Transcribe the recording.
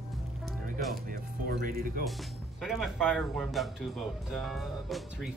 There we go. We have 4 ready to go. So I got my fryer warmed up to about 3.